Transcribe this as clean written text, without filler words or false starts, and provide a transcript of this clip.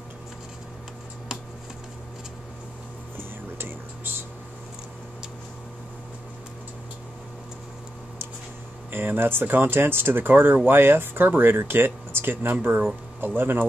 And retainers. And that's the contents to the Carter YF carburetor kit. That's kit number 1111.